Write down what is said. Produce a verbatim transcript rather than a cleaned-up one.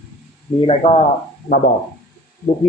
มีอะไรก็มาบอกลูกพี่